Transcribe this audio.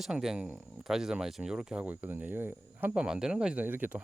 이상된 가지들만 지금 이렇게 하고 있거든요. 한밤 안 되는 가지들 이렇게 또.